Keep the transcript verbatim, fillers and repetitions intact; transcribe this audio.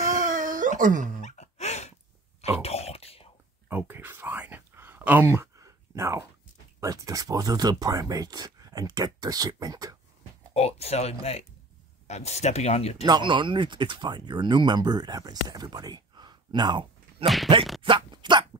Oh. I told you. Okay, fine. Um, now, let's dispose of the primates and get the shipment. Oh, sorry, mate. I'm stepping on your tail. No, no, it's, it's fine. You're a new member. It happens to everybody. Now, no, hey, stop, stop!